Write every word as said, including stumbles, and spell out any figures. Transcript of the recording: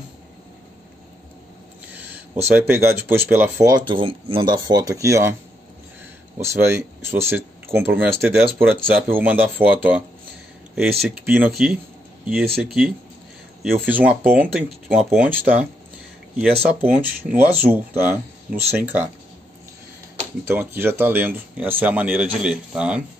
Você vai pegar depois pela foto, eu vou mandar foto aqui, ó. Você vai, se você comprou meu S T dez por WhatsApp, eu vou mandar foto, ó. Esse pino aqui e esse aqui. Eu fiz uma ponta, uma ponte, tá? E essa ponte no azul, tá? No cem K. Então aqui já tá lendo, essa é a maneira de ler, tá?